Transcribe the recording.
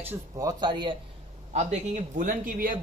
बहुत सारी है। आप देखेंगे वुलन की भी है।